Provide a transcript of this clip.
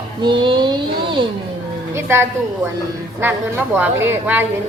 นี่ พี่ตาตู่อันนั่นเพิ่นมาบอกเลขว่าเห็น